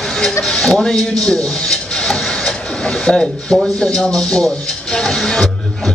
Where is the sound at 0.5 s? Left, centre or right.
Centre.